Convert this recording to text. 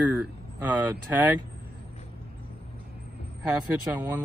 Your tag, half hitch on one